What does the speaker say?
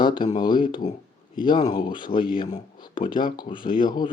Молитву Янголу своєму в подяку за його.